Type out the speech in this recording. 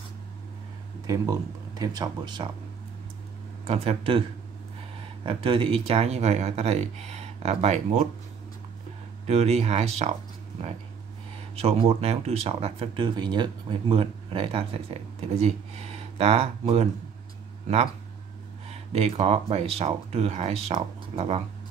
Thêm 4, thêm 6 bớt 6. Còn phép trừ. Phép trừ thì y chang như vậy, ta lấy 71 trừ đi 26. Đấy. Số 1 này cũng trừ 6, đặt phép trừ phải nhớ, phải mượn. Ở đây ta sẽ thì là gì? Ta mượn 5 để có 76 trừ 26 là bằng.